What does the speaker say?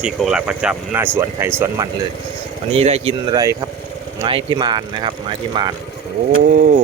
ที่กกหลักประจำหน้าสวนไข่สวนมันเลย วันนี้ได้กินอะไรครับ ไม้พิมานนะครับ ไม้พิมานโอ้